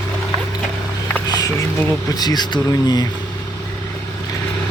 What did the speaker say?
Що ж було по цій стороні?